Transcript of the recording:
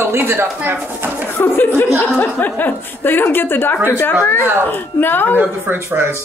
Leave the Dr. Pepper. They don't get the Dr. Pepper? No. No? You can have the French fries.